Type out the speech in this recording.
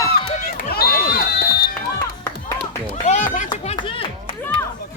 뭐. 반칙 반칙.